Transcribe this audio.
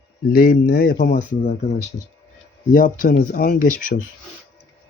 Lehimle yapamazsınız arkadaşlar. Yaptığınız an geçmiş olsun.